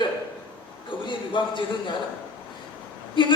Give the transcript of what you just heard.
ഗൗരിയെ വിവാഹം ചെയ്തത് ഞാനാണ്. ഇന്ന്.